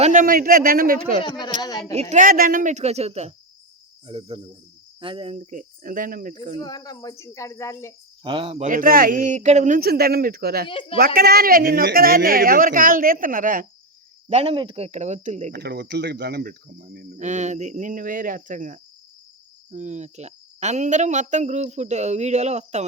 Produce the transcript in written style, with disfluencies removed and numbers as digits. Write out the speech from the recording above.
కొండమ్మ ఇట్రా దండం పెట్టుకో, ఇట్రా దండం పెట్టుకో చెబుతా. వాళ్ళిద్దరిని కూడా. అదే అందుకే దండం పెట్టుకోండి. భలే. ఇట్రా ఇక్కడ నుంచి దండం పెట్టుకోరా. ఒక్కదానివే, నిన్ను ఒక్కదాన్నే. నేనే ఎవరు కాళ్ళు తీస్తున్నారా? దండం పెట్టుకో ఇక్కడ ఒత్తుల దగ్గర. అక్కడ ఒత్తుల దగ్గర దండం పెట్టుకోమ్మా నిన్ను. అది నిన్ను వేరే అచ్చంగా. అట్లా అందరూ మొత్తం గ్రూప్ ఫోటో వీడియోలో వస్తాం.